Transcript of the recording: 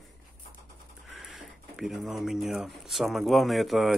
Теперь она у меня. Самое главное, это